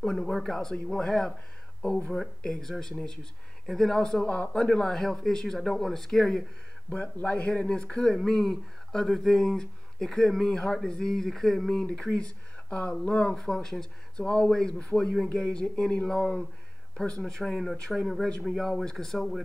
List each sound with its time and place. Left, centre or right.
0.0 s speech: centre
4.9 s speech: centre
6.9 s speech: left; by 11.8 s centre
11.8 s speech: centre
13.3 s speech: centre